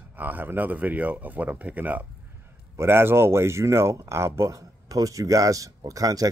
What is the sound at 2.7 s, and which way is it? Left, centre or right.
Speech, right.